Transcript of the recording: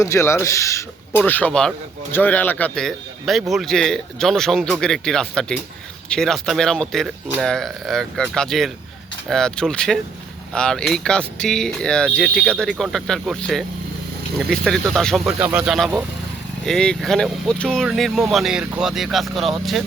জেলার পৌরসভার জয়রা এলাকাতে ব্যয়বহুল যে জনসংযোগের একটি রাস্তাটি, সেই রাস্তা মেরামতের কাজের চলছে। আর এই কাজটি যে ঠিকাদারি কন্ট্রাক্টর করছে, বিস্তারিত তার সম্পর্কে আমরা জানাবো। এইখানে প্রচুর নিম্নমানের খোয়া দিয়ে কাজ করা হচ্ছে।